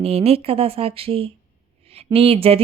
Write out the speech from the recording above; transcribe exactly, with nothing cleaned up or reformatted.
నేనే కదా సాక్షి. నీ జది.